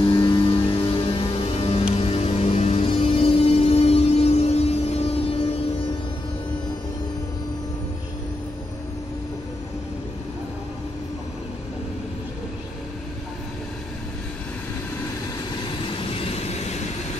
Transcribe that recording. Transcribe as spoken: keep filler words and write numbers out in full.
(no speech)